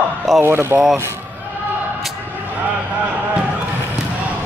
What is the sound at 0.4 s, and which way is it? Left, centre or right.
Speech, right.